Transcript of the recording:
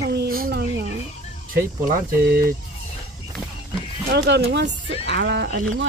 Không nó nói nhỏ. Chế bù lan chế. Đó là nếu mà sự à là nếu mà.